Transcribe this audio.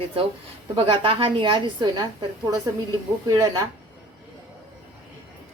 चव. तर बघा, आता हा निळा दिसतोय ना, तर थोडंसं मी लिंबू पिळलं ना.